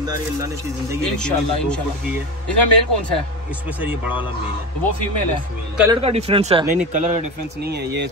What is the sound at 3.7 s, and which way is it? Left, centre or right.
Speech, centre.